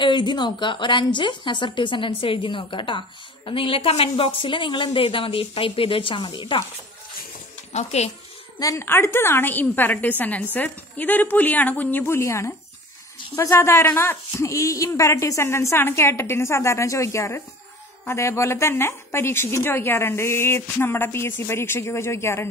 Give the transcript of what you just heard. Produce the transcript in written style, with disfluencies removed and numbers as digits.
എഴുതി നോക്കുക. ഒരു 5 അസർട്ടീവ് സെന്റൻസ് എഴുതി നോക്കുക കേട്ടോ. അത് നിങ്ങളെ കമന്റ് ബോക്സിൽ നിങ്ങൾ എന്ത് ചെയ്താൽ മതി, ടൈപ്പ് ചെയ്ത് വെച്ചാൽ മതി കേട്ടോ. ഓക്കെ, then അടുത്തതാണ് ഇമ്പറേറ്റീവ് സെന്റൻസ്. ഇതൊരു പുലിയാണ്, കുഞ്ഞു പുലിയാണ്. അപ്പൊ സാധാരണ ഈ ഇമ്പറേറ്റീവ് സെന്റൻസ് ആണ് കേട്ടറ്റിന് സാധാരണ ചോദിക്കാറ്. അതേപോലെ തന്നെ പരീക്ഷയ്ക്കും ചോദിക്കാറുണ്ട്, ഈ നമ്മുടെ PSC പരീക്ഷയ്ക്കൊക്കെ ചോദിക്കാറുണ്ട്.